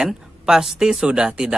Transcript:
Pasti sudah tidak.